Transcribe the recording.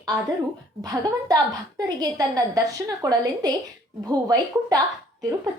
ಆದರೂ ಭಗವಂತ ಭಕ್ತರಿಗೆ ತನ್ನ ದರ್ಶನ ಕೊಡಲೆಂದೇ ಭೂವೈಕುಂಠ ತಿರುಪತಿ.